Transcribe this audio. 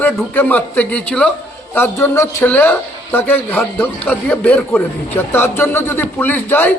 ঢুকে মারতে গিয়েছিল, তার জন্য ছেলে তাকে ঘাট ধাক্কা দিয়ে বের করে দিয়েছে। তার জন্য যদি পুলিশ যায়।